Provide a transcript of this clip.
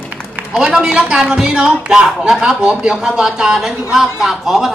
เอาไว้เท่านี้แล้วกันวันนี้เนาะ จ้า นะครับผมเดี๋ยวคำวาจานั้นสุภาพกราบขอประ